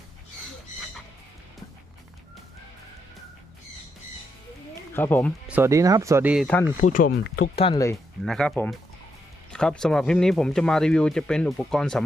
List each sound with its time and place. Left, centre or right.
4.9 s speech: centre
5.5 s speech: centre
6.8 s speech: left; by 8.0 s centre
8.2 s speech: centre